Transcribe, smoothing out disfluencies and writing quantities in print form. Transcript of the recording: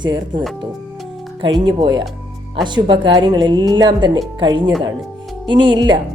ചേർത്ത് നിർത്തൂ. കഴിഞ്ഞുപോയ അശുഭ കാര്യങ്ങളെല്ലാം തന്നെ കഴിഞ്ഞതാണ്, ഇനിയില്ല.